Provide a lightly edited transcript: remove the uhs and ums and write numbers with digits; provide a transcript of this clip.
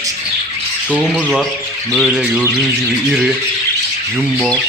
Tavuğumuz var. Böyle gördüğünüz gibi iri, jumbo.